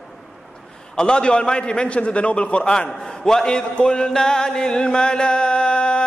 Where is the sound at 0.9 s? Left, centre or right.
Centre.